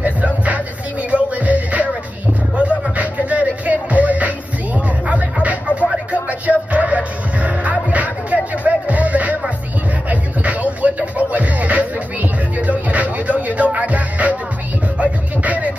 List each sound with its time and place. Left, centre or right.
0.0 s vehicle: right
1.1 s music: right